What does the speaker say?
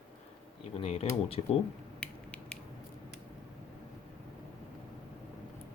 2분의 1의 5제곱.